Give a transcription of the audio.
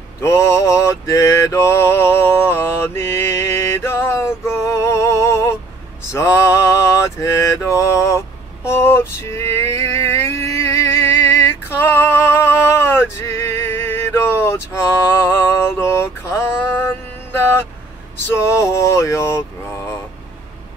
돛대도 아니다고 사태도 없이 가지도 잘도 간다 소요그라.